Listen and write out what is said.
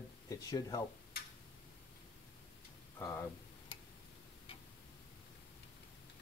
It should help.